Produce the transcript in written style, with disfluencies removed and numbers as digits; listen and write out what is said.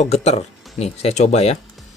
Getar. Nih, saya coba ya.